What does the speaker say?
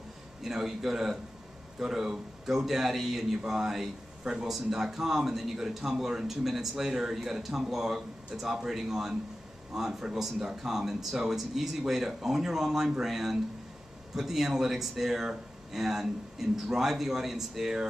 You know, you go to GoDaddy and you buy fredwilson.com, and then you go to Tumblr, and 2 minutes later you got a Tumblr that's operating on fredwilson.com. And so it's an easy way to own your online brand, put the analytics there, and drive the audience there.